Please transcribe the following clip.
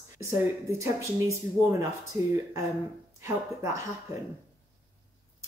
So the temperature needs to be warm enough to help that happen.